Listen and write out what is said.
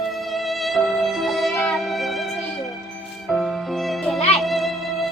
અરે, આ તો ઘોડો થઈ ગયો. લાય.